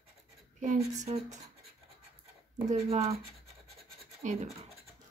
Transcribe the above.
500, 2 i 2.